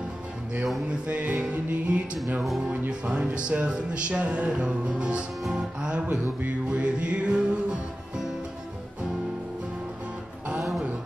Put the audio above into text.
And the only thing you need to know when you find yourself in the shadows, I will be with you. I will.